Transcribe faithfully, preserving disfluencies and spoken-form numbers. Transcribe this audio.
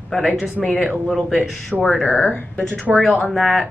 but I just made it a little bit shorter. The tutorial on that